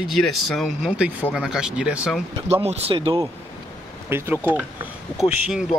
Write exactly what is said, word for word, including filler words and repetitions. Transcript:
De direção, não tem folga na caixa de direção. Do amortecedor, ele trocou o coxinho do